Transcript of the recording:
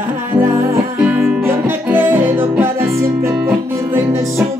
Yo me quedo para siempre con mi reina y su